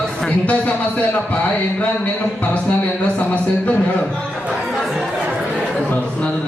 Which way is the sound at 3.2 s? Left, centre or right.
Left.